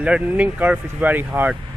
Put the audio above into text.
Learning curve is very hard.